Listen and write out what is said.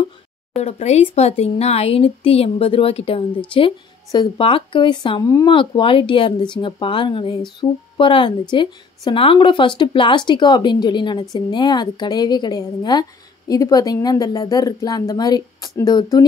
இதோட ப்ரைஸ் பார்த்தீங்கன்னா 580 ரூபா கிட்ட வந்துச்சு. ஸோ இது பார்க்கவே செம்ம குவாலிட்டியாக இருந்துச்சுங்க. பாருங்களேன், சூப்பராக இருந்துச்சு. ஸோ நான் கூட ஃபஸ்ட்டு பிளாஸ்டிக்கோ அப்படின்னு சொல்லி நினச்சிருந்தேன், அது கிடையவே கிடையாதுங்க. இது பார்த்தீங்கன்னா இந்த லெதர் இருக்குல்ல, அந்த மாதிரி இந்த துணி.